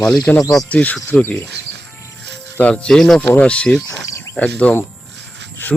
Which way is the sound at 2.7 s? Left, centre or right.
Centre.